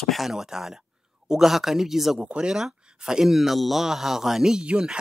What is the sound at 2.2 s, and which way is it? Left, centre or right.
Speech, centre.